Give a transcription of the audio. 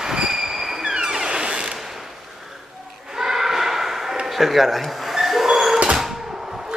Es el garaje.